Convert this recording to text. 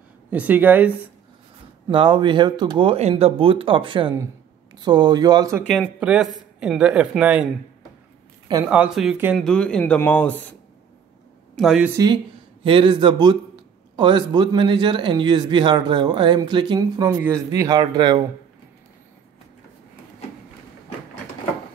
You see guys, now we have to go in the boot option. So you also can press in the F9, and also you can do in the mouse. Now you see here is the boot OS boot manager and USB hard drive. I am clicking from USB hard drive.